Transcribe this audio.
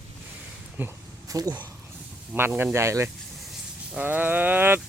โอ้โหมันกันใหญ่เลย เออ